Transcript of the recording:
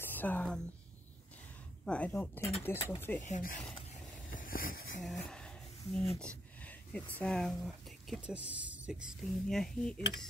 But I don't think this will fit him. Needs. It's I think it's a 16. Yeah, he is.